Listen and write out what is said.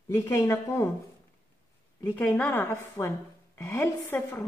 لكي نرى عفوا هل صفر.